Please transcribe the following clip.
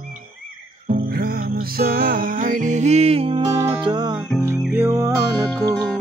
रमसाइली म त यौवनको।